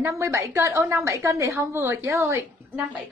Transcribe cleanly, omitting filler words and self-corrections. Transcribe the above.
57 cân, ô 57 cân thì không vừa chị ơi. 57.